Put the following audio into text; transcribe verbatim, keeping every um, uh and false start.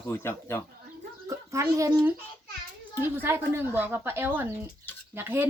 ผู้เจ้าเจ้า พันเห็น มีผู้ชายคนหนึ่งบอกว่าป้าแอลอั่นอยากเห็น.